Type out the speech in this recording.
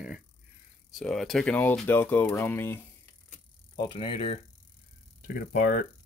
So I took an old Delco Relmi alternator, took it apart.